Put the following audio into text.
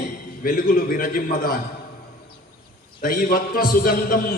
వెలుగులు విరజిమ్మదా అని. దైవత్వ సుగంధం.